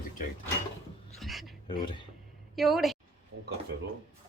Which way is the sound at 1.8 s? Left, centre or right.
Centre.